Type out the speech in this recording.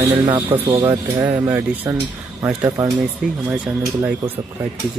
Channel में आपका स्वागत है। मैं addition master pharmacy. हमारे चैनल को लाइक और सब्सक्राइब कीजिए।